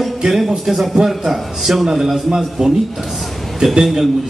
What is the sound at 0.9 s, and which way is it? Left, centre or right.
A man's voice, centre.